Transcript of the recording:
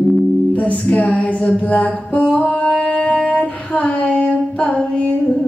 The sky's a blackboard high above you.